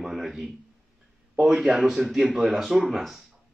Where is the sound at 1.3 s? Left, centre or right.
Right.